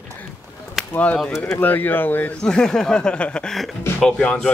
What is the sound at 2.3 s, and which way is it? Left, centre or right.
A man's voice, centre.